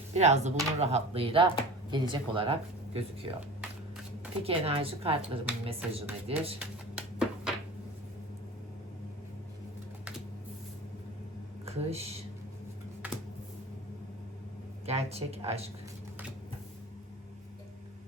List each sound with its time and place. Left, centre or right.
0.1 s speech: right
4.4 s speech: centre
6.6 s a sound: centre
11.6 s speech: centre
13.0 s computer keyboard: centre
14.8 s speech: centre